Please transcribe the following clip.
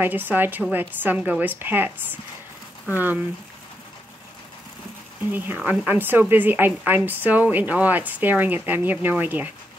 I decide to let some go as pets. Anyhow, I'm so busy. I'm so in awe at staring at them. You have no idea.